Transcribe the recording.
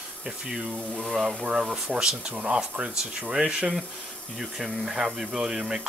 If you were ever forced into an off-grid situation, you can have the ability to make